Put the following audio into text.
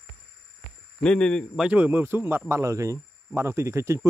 នេះនេះបាញ់មើលមើលស៊ូបាត់បាត់លើឃើញបាត់ដល់តិចតិចឃើញចេញ។